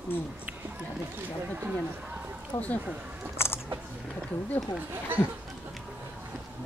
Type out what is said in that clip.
嗯，要得，要不几年了，好生活，还够得活。